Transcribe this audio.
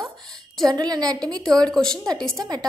General anatomy third question, that is the